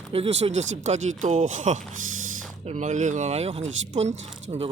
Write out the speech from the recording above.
여기서 이제 집까지 또 얼마 걸리려나요? 한 20분 정도.